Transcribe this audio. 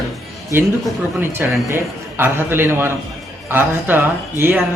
ఎందుకు కృపనిచ్చాడంటే అర్హత లేని వారం, అర్హత ఏ అర్హత.